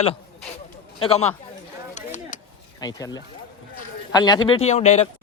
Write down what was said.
Hello, એ કમા, અહીંથી લે. હાલ, ત્યાંથી બેઠી હું ડાયરેક્ટ.